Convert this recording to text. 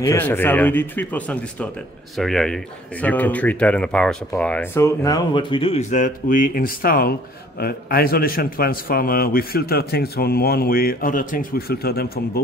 Here it's already 3% distorted. So yeah, you can treat that in the power supply. So now what we do is that we install isolation transformer. We filter things from one way, other things we filter them from both.